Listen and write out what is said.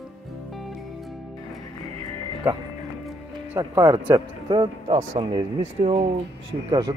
Така. Сега каква е рецептата? Аз съм я измислил, ще ви кажа.